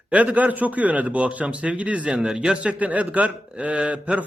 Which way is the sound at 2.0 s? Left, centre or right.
Centre.